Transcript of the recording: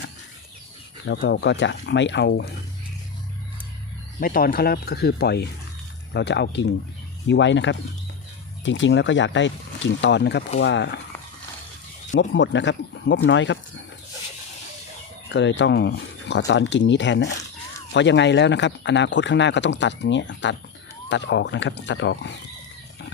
แล้วเราก็จะไม่เอา ไม่ตอนเขาแล้วก็คือปล่อย เราจะเอากิ่งนี้ไว้นะครับ จริงๆแล้วก็อยากได้กิ่งตอนนะครับ เพราะว่า งบหมดนะครับ งบน้อยครับ ก็เลยต้องขอตอนกิ่งนี้แทนนะเพราะยังไงแล้วนะครับ อนาคตข้างหน้าก็ต้องตัดอย่างเงี้ยตัดออกนะครับ ตัดออก